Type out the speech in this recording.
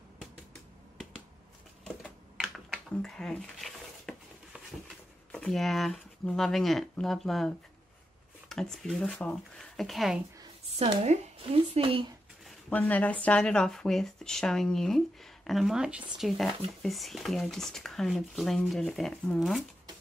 Okay. Yeah, loving it. Love, love. That's beautiful. Okay, so here's the one that I started off with showing you, and I might just do that with this here just to kind of blend it a bit more.